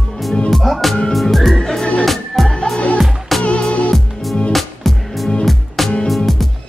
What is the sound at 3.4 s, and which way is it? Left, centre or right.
Music, left.